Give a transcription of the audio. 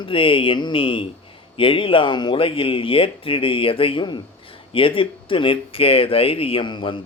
என்றே எண்ணி எழிலாம் உலகில் ஏற்றிடு எதையும் எதிர்த்து நிற்க தைரியம் வந்து.